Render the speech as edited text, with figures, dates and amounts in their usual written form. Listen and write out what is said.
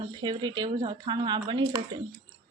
Favourite એવું જ અથાણું આ બની જશે.